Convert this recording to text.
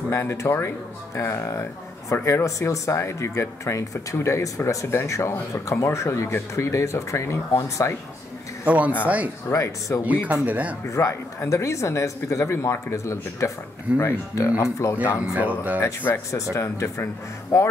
Mandatory. For Aeroseal side, you get trained for 2 days for residential. For commercial, you get 3 days of training on site. Oh, on site. Right. So you come to them. Right. And the reason is because every market is a little bit different, right? Upflow, downflow, HVAC system, different.